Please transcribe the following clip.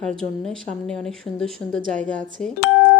জন্য। সামনে অনেক সুন্দর সুন্দর জায়গা আছে।